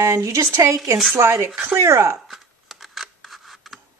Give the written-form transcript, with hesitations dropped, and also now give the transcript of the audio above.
And you just take and slide it clear up.